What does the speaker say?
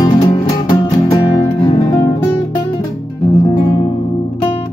(no speech)